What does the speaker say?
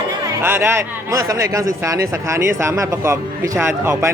ได้เมื่อสำเร็จการศึกษาในสาขานี้สามารถประกอบวิชาออกไป